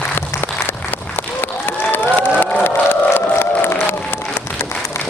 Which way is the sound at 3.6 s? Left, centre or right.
Left.